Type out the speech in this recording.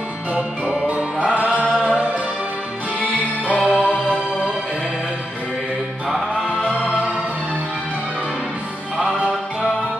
音が聞こえてた。